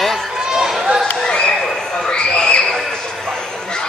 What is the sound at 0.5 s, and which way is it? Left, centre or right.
Run, centre.